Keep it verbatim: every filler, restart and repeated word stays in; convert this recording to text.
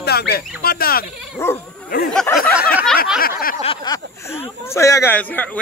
Dog there. Mad dog. So yeah, guys,